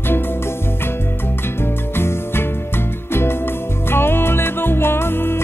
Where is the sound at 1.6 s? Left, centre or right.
Left.